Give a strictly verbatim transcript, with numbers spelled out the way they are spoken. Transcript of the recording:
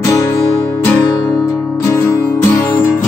(no speech)